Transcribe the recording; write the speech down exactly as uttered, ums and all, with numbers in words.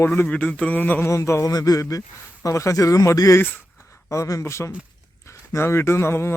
Already വീട്ടിൽ നിന്ന് ഇത്രയും ദൂരം നടന്നു തളർന്നതിന്റെ പേരിൽ നടക്കാൻ ചെറിയൊരു മടി ഗൈസ്. അതാണ് മെയിൻ പ്രശ്നം. ഞാൻ വീട്ടിൽ നിന്ന് നടന്ന്.